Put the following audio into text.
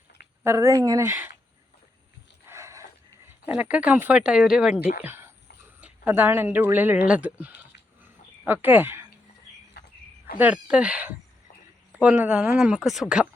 വെറുതെ ഇങ്ങനെ എനിക്ക് കംഫർട്ടായ ഒരു വണ്ടി, അതാണ് എന്റെ ഉള്ളിലുള്ളത്. ഓക്കെ, അതെടുത്ത് പോകുന്നതാണ് നമുക്ക് സുഖം.